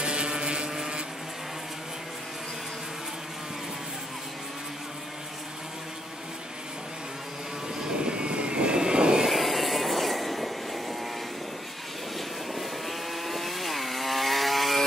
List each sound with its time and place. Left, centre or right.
0.0 s vehicle: right
8.0 s vehicle: right
9.3 s vehicle: centre
12.5 s chainsaw: centre